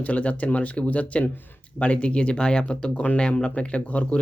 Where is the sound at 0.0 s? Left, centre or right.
Left.